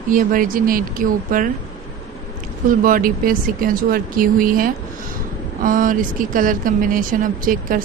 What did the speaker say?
ये बर्जी नेट के ऊपर फुल बॉडी पे सीक्वेंस वर्क की हुई है और इसकी कलर कॉम्बिनेशन आप चेक कर।